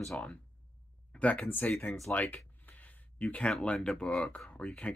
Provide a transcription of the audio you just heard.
On that can say things like, you can't lend a book, or you can't